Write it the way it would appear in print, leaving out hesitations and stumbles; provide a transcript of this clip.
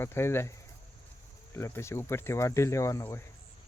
થઈ જાય એટલે પછી ઉપરથી વાઢી લેવાનો હોય.